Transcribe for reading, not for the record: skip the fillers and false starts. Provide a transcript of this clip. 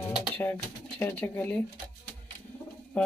ଛେକ୍ ଛେକ୍ କଲି।